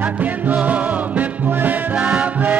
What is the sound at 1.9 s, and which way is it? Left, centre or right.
Music, right.